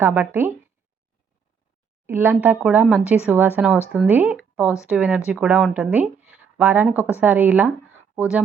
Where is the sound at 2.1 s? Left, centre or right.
Centre.